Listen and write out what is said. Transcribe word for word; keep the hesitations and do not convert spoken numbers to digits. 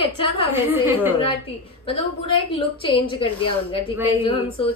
अच्छा था वैसे पूरा ठीक, मतलब वो पूरा एक लुक चेंज कर दिया उनका, ठीक है, जो हम सोच।